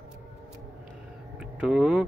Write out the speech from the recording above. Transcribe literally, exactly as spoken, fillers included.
Bittu.